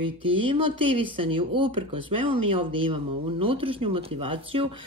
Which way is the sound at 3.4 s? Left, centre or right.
Centre.